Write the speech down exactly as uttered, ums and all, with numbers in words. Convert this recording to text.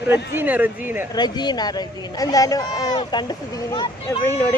റജീന റജീന. റജീന റജീന. എന്തായാലും ആ, കണ്ട സ്ഥിതിക്ക് ഇനി എവിടെയെങ്കിലും.